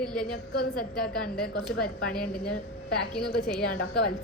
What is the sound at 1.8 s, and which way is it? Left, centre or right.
Speech, left.